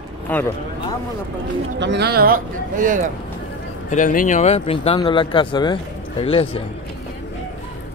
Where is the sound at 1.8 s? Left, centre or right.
Right.